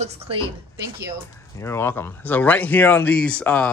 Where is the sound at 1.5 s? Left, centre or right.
Centre.